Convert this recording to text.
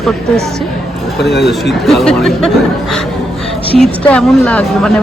করতে এসেছি। ওখানে শীতকাল মানে শীতটা এমন লাগছে, মানে।